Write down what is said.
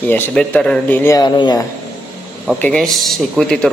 Iya, sebentar dilihat anunya. Oke guys, ikuti terus.